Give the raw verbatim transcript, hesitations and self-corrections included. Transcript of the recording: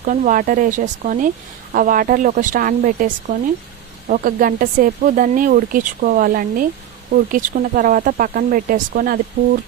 Water వేసేసుకొని ఆ వాటర్లో ఒక స్టాండ్ పెట్టేసుకొని ఒక గంట సేపు దాన్ని ఉడికించుకోవాలండి. ఉడికించుకున్న తర్వాత పక్కన పెట్టేసుకొని అది పూర్తి.